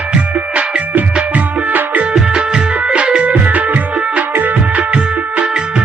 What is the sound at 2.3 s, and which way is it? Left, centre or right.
Music, right.